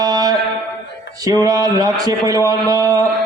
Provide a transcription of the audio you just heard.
शिवराज राक्षे पैलवान.